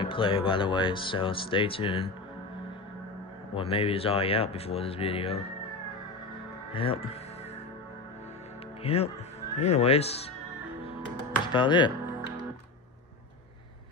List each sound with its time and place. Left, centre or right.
0.0 s speech: centre
3.5 s speech: centre
6.7 s speech: centre
8.8 s speech: centre
10.9 s music: centre